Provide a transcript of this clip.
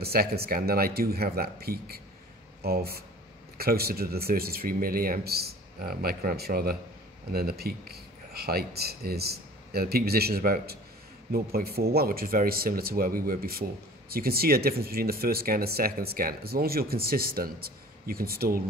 The second scan, then I do have that peak of closer to the 33 milliamps, microamps rather, and then the peak height is, the peak position is about 0.41, which is very similar to where we were before. So you can see a difference between the first scan and second scan. As long as you're consistent, you can still